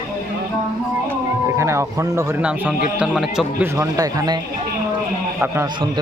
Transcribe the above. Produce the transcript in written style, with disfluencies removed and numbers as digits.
এখানে অখণ্ড হরিনাম সংকীর্তন, মানে 24 ঘন্টা এখানে আপনারা শুনতে।